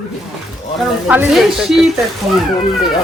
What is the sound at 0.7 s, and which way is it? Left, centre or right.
Speech, centre.